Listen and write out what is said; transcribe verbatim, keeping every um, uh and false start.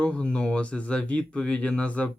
Прогнози, за відповіді на